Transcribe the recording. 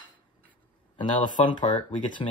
And now the fun part, we get to